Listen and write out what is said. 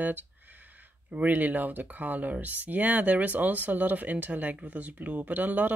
Really love the colors. Yeah, there is also a lot of intellect with this blue, but a lot